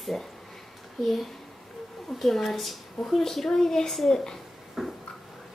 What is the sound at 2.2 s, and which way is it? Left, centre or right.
Speech, centre.